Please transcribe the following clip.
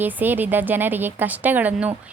ಸೇರಿದ ಜನರಿಗೆ ಕಷ್ಟಗಳನ್ನು.